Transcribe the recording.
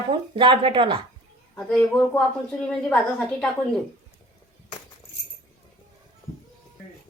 आपण जाळ पेटवला. आता हे बोळको आपण चुलीमध्ये भाजासाठी टाकून देऊ.